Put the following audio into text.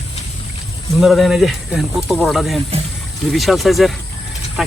বন্ধুরা দেখেন, এই যে দেখেন কত বড়টা, দেখেন যে বিশাল সাইজের।